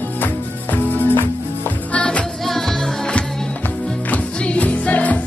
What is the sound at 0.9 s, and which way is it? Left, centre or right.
Music, left.